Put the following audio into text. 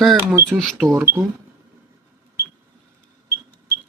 Цю шторку.